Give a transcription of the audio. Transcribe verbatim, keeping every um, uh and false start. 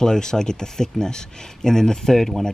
Close, so I get the thickness. And then the third one, I